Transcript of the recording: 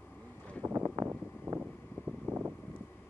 Ini jadi.